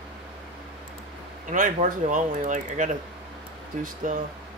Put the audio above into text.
I'm not even partially lonely. Like, I gotta do stuff.